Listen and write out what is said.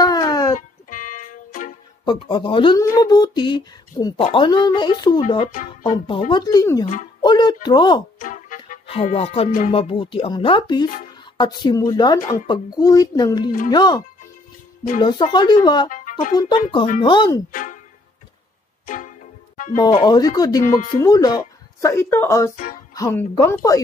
Pag-aralan mo mabuti kung paano maisulat ang bawat linya o letra. Hawakan mong mabuti ang lapis at simulan ang pagguhit ng linya mula sa kaliwa papuntang kanan. Maaari ka ding magsimula sa itaas hanggang.